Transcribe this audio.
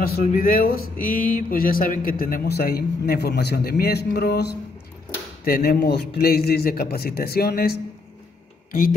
Nuestros videos y pues ya saben que tenemos ahí una información de miembros, tenemos playlists de capacitaciones y